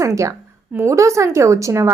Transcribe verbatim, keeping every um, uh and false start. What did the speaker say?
సంఖ్య. మూడో సంఖ్య వచ్చిన.